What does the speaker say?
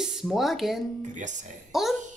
Bis morgen. Grüß euch. Und